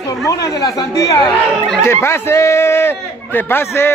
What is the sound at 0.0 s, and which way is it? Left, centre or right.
Speech, left.